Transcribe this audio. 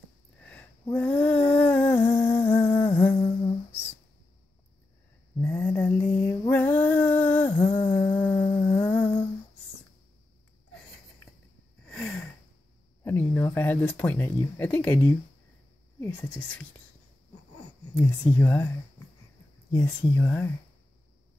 Rose. Natalie Rose. I don't even know if I had this pointing at you. I think I do. You're such a sweetie. Yes, you are. Yes, you are.